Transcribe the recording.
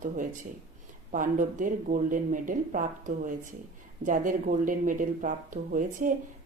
হয়েছে। পাণ্ডবদের golden medal প্রাপ্ত হয়েছে। যাদের গোল্ডেন মেডেল প্রাপ্ত হয়েছে।